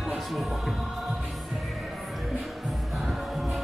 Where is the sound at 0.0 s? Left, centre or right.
Centre.